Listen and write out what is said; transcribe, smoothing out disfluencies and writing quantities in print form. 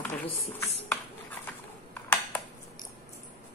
Pra vocês.